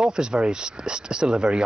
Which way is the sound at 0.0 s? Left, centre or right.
Centre.